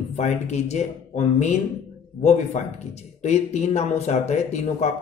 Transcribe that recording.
Find कीजिए और mean वो भी फाइंड कीजिए। तो ये तीन नामों से आता है, तीनों का।